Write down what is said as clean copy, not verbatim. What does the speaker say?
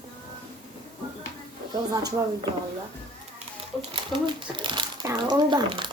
Çok saçma video oldu. Yani oldu ama.